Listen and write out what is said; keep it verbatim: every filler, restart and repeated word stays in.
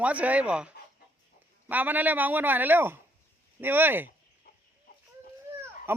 หัวเสยบ่ มามาเร็วมางัวหน่อยเร็ว นี่เว้ย